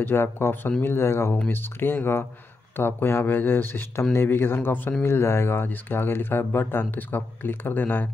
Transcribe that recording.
जो आपको ऑप्शन मिल जाएगा होम स्क्रीन का, तो आपको यहाँ पे जो सिस्टम नेविगेशन का ऑप्शन मिल जाएगा, जिसके आगे लिखा है बटन, तो इसको आपको क्लिक कर देना है।